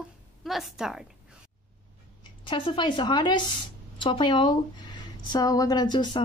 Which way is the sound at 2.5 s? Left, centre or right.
Centre.